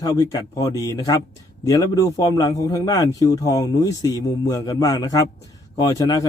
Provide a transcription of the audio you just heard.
เท่าพิกัดพอดีนะครับ เดี๋ยวเราไปดูฟอร์มหลังของทางด้านคิวทองนุ้ยสี่มุมเมืองกันบ้างนะครับ ก็ชนะ